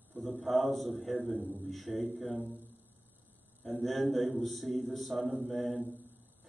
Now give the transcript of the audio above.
For the powers of heaven will be shaken. And then they will see the Son of Man.